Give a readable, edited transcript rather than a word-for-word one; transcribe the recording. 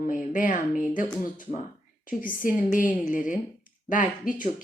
Olmayı, beğenmeyi de unutma. Çünkü senin beğenilerin belki birçok